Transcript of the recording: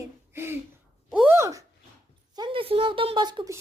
Uğur. Sen de sınavdan başka bir